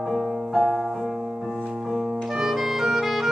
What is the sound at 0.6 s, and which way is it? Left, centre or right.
Music, centre.